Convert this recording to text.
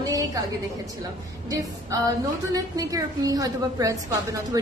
অনেক আগে দেখেছিলাম। নতুন এথনিকের আপনি হয়তো বা প্রেটস পাবেন অথবা।